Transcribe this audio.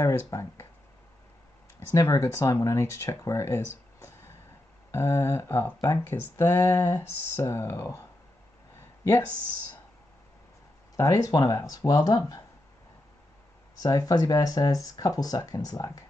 Where is bank? It's never a good sign when I need to check where it is. Our bank is there, so yes, that is one of ours. Well done. So Fuzzy Bear says couple seconds lag.